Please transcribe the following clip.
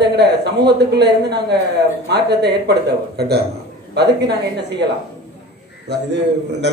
எங்கட சமூகத்துக்குள்ள இருந்து நாங்க மாற்றத்தை ஏற்படுத்த கட்டாயமா. அதுக்கு நாங்க என்ன செய்யலாம்? இது.